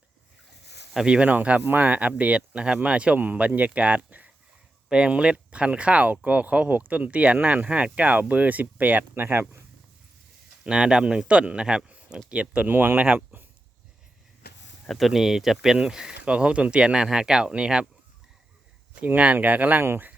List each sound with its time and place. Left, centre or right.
1.0 s speech: centre
1.3 s speech: right
4.9 s speech: right
10.6 s speech: centre
12.6 s speech: right
13.3 s a sound: right
14.8 s speech: centre
18.9 s speech: right